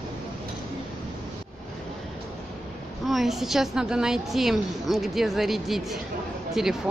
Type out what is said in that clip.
Ой, сейчас надо найти, где зарядить телефон.